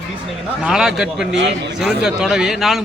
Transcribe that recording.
நாலாக கட் பண்ணி செலுந்த தொடவி நாலு.